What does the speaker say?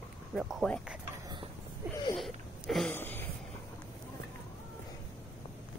Real quick.